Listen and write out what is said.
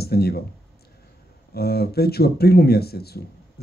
Nastanjivao. Već u aprilu mjesecu.